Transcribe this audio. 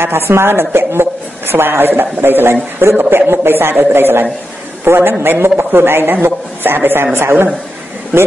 ថាស្មើនឹងពាក់មុខស្វាឲ្យប្តីស្រឡាញ់ ឬក៏ពាក់មុខបិសាចឲ្យប្តីស្រឡាញ់ ព្រោះហ្នឹងមិនមែនមុខរបស់ខ្លួនឯងណា មុខស្អាតដោយសារម្សៅហ្នឹងមាន។